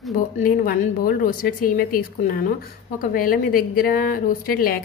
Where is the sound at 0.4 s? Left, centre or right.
Left.